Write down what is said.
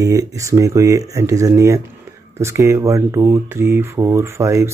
इसमें कोई एंटीजन नहीं है, तो इसके 1 2 3 4 5।